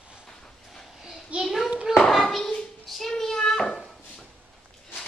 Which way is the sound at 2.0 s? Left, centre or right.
Centre.